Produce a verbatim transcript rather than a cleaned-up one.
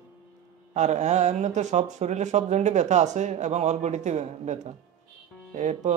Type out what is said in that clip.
আর হ্যাঁ, এমনিতে সব শরীরে সব জয়েন্টে ব্যথা আছে এবং অল বডিতে ব্যথা। এরপর।